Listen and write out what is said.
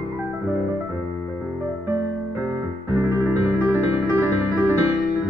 (no speech)